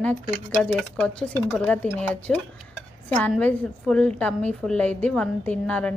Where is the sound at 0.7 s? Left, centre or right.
Centre.